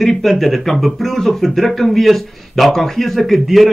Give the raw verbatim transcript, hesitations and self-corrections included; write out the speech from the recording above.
Drie punte. Dit kan beproewings of verdrukking wees. Daar kan geestelike deure.